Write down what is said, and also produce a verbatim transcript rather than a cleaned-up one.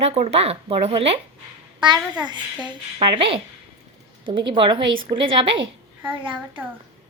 করবা বড় হলে? পারবো তো আজকে। পারবে? তুমি কি বড় হয়ে স্কুলে যাবে? হ্যাঁ, যাবো তো।